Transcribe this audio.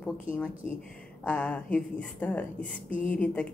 Pouquinho aqui a revista Espírita, que